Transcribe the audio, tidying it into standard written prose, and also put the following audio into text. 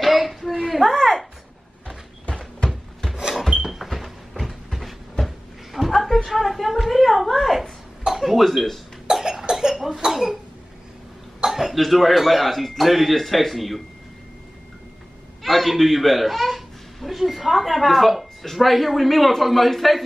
Eggplant. What? I'm up there trying to film a video. What? Who is this? Who's who? This dude right here, Light Eyes. He's literally just texting you. I can do you better. What are you talking about? It's right here. What do you mean what I'm talking about? He's texting.